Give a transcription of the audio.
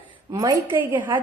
ಮೈಕೈಗೆ.